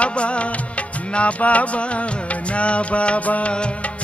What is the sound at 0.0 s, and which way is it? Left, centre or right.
Music, left.